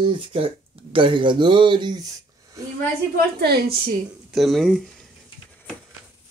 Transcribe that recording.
Carregadores. E mais importante. Também.